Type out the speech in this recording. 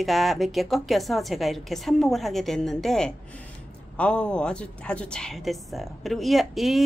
몇 개 꺾여서 제가 이렇게 삽목을 하게 됐는데, 어우, 아주 아주 잘 됐어요. 그리고 이